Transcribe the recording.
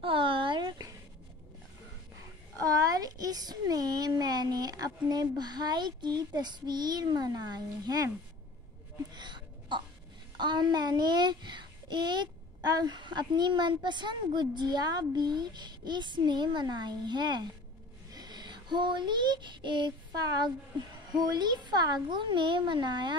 और इसमें मैंने अपने भाई की तस्वीर बनाई है। और मैंने एक अपनी मनपसंद गुजिया भी इसमें बनाई है। होली फागुन में मनाया।